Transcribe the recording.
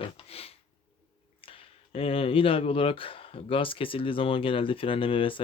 İlave olarak gaz kesildiği zaman genelde frenleme vesaire.